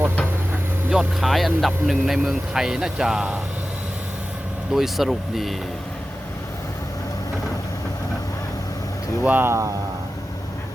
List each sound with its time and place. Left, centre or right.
0.9 s speech: centre
4.7 s speech: centre
9.2 s speech: right